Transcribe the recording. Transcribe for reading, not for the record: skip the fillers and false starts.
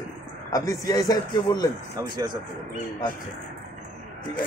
আপনি সিআই সাহেবকে বললেন? আমি সিআই সাহেবকে বললাম। আচ্ছা, ঠিক আছে।